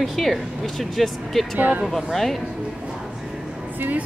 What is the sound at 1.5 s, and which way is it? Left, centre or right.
Speech, right.